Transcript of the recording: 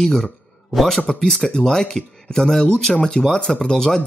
Игр. Ваша подписка и лайки – это наилучшая мотивация продолжать.